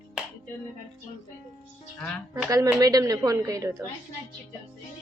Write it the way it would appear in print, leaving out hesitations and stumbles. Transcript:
ટીચરને કાલે ફોન કર્યો. હા. હા, કાલ મેં મેડમને ફોન કર્યો હતો. સાયન્સના જ ટીચર છે.